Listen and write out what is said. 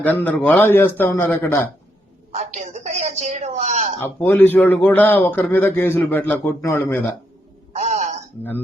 గందరగోళాలు చేస్తా ఉన్నారు అక్కడ. అట్టెందుకయ్యా చేయడమా? ఆ పోలీసు వాళ్ళు కూడా ఒకరి మీద కేసులు పెట్టాల, కొట్టిన వాళ్ళ మీద.